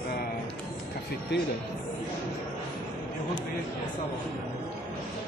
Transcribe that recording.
Cafeteira. Eu rodei aqui essa loja.